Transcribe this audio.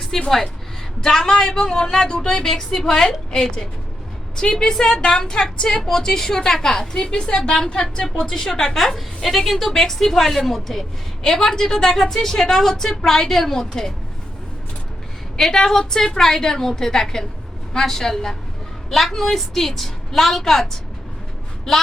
বেক্সি ভয়েল, জামা এবং ওড়না দুটোই বেক্সি ভয়েল। এই যে থ্রি পিসের দাম থাকছে 2500 টাকা, থ্রি পিসের দাম থাকছে 2500 টাকা। এটা কিন্তু বেক্সি ভয়েলের মধ্যে। এবার যেটা দেখাচ্ছি সেটা হচ্ছে প্রাইডের মধ্যে। এটা হচ্ছে প্রাইডের মধ্যে, দেখেন মাশাআল্লাহ, লাকনো স্টিচ, লাল কাজ, লাল।